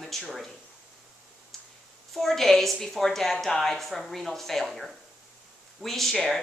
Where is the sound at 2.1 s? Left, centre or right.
Centre.